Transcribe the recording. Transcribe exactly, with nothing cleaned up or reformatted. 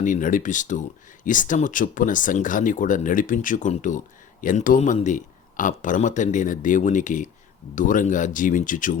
నడిపిస్తూ, ఇష్టము చొప్పున సంఘాన్ని కూడా నడిపించుకుంటూ ఎంతోమంది ఆ పరమతండ్రి అయిన దేవునికి దూరంగా జీవించుచు.